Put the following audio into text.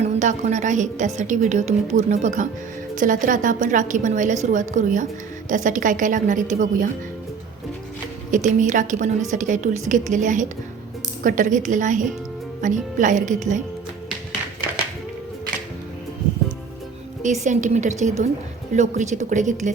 बनवून दाखवणार आहे, त्यासाठी व्हिडिओ तुम्ही पूर्ण बघा. चला तर आता आपण राखी बनवायला सुरुवात करूया. त्यासाठी काय काय लागणार आहे ते बघूया. इथे मी राखी बनवण्यासाठी काही टूल्स घेतलेले आहेत. कटर घेतलेला आहे आणि प्लायर घेतला आहे. 30 सेंटीमीटरचे हे दोन लोकरीचे तुकडे घेतले.